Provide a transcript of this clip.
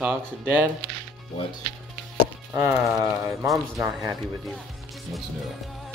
Talks with Dad. What? Mom's not happy with you. What's new?